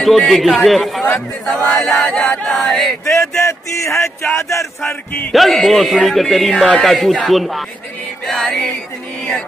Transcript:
जो जिसने सवाल आ जाता है। दे देती है चादर सर की। चल भोसड़ी के तेरी माँ का चूत सुन। इतनी प्यारी इतनी।